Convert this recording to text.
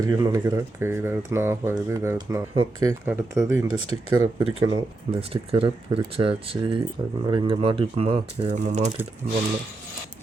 தெரியும்னு நினைக்கிறேன். ஓகே, இதை அழுத்தினா ஆஃப் ஆகுது, இதை அழுத்தினா ஓகே. அடுத்தது இந்த ஸ்டிக்கரை பிரிக்கணும். இந்த ஸ்டிக்கரை பிரிச்சாச்சு. அதுக்கு முன்னாடி இங்கே மாட்டிப்போமா? சரி, நம்ம மாட்டிட்டு தான் பண்ணணும்.